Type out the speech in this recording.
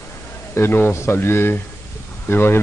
Et nous saluons.